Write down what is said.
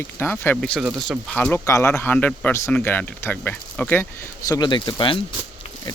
না, ফ্যাব্রিক্সটা যথেষ্ট ভালো, কালার 100% গ্যারান্টেড থাকবে। ওকে, সেগুলো দেখতে পারেন।